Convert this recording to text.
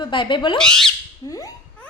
Bye bye বলো। হুম।